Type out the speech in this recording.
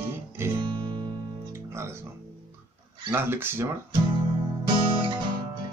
A ማለት ነው። እና ልክ ሲጀምር።